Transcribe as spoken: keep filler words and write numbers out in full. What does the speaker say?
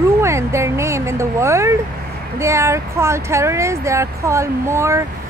Ruin their name in the world. They are called terrorists. They are called more.